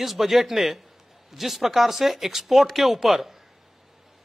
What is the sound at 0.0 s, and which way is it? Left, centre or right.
Speech, centre.